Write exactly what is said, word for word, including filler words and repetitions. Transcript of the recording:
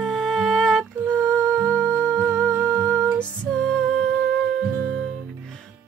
Closer.